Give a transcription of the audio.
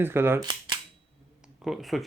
Kadar soket.